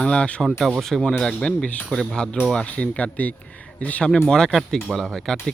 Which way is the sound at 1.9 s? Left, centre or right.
Centre.